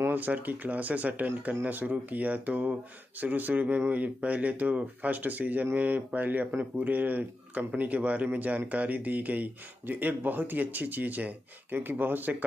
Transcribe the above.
Amol sir की classes attend करना शुरू किया तो शुरू शुरू में पहले तो फर्स्ट सीज़न में पहले अपने पूरे कंपनी के बारे में जानकारी दी गई, जो एक बहुत ही अच्छी चीज़ है, क्योंकि बहुत से।